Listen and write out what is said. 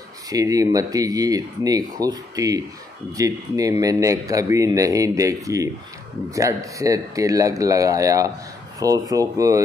श्रीमती जी इतनी खुश थी जितनी मैंने कभी नहीं देखी। झट से तिलक लगाया, 100-100 को।